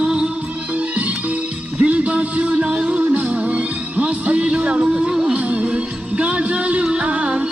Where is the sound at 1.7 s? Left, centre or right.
Right.